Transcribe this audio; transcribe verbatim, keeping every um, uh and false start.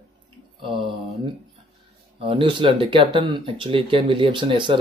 New Zealand captain actually Kane Williamson S R.